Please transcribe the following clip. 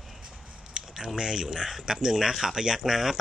ตั้งแม่อยู่นะแป๊บหนึ่งนะขาพยักนะ